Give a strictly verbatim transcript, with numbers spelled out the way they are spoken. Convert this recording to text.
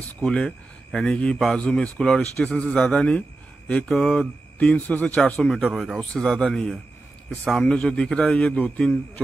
School है, यानी कि बाजू में स्कूल, और स्टेशन से ज़्यादा नहीं, एक तीन सौ से चार सौ मीटर होएगा, उससे ज़्यादा नहीं है। सामने जो दिख रहा है ये दो तीन।